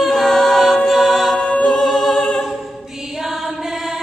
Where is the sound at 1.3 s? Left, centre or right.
Left.